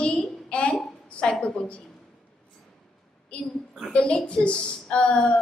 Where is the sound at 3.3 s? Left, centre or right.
Left.